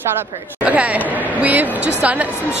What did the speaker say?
Shout out Perch. Okay, we've just done some